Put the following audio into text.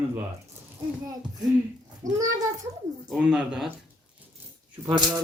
Var. Evet. Bunları da atalım mı? Onlar da at. Şu paralar.